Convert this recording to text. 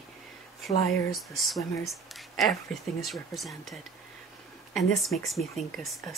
Flyers, the swimmers, everything is represented. And this makes me think of